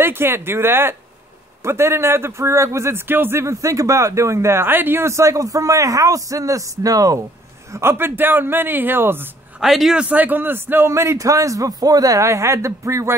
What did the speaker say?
They can't do that. But they didn't have the prerequisite skills to even think about doing that. I had unicycled from my house in the snow, up and down many hills. I had unicycled in the snow many times before that. I had the prerequisite.